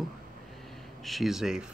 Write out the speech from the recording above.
She's a